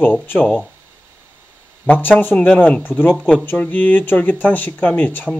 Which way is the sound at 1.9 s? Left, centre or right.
Left.